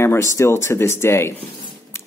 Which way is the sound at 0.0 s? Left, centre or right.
Left.